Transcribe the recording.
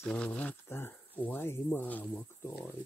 Золото. Ой, мама, кто это?